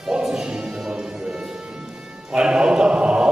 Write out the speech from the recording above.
Freut sich nicht, wenn man ihn hört. Ein alter